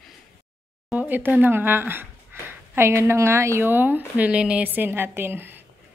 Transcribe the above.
So, ito na nga. Ayun na nga yung lilinisin natin.